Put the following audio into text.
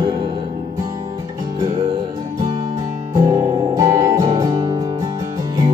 Good, good. Oh, you.